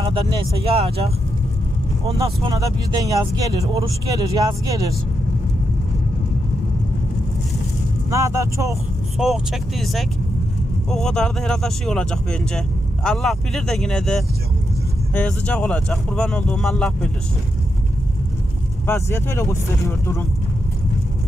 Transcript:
Kadar neyse yağacak. Ondan sonra da birden yaz gelir, oruç gelir, yaz gelir. Ne kadar çok soğuk çektiysek o kadar da herhalde şey olacak bence. Allah bilir de yine de. Sıcak olacak. Sıcak olacak. Kurban olduğum Allah bilir. Vaziyet öyle gösteriyor durum.